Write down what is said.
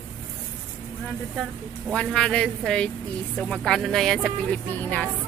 130. 130. So, magkano na yan sa Pilipinas?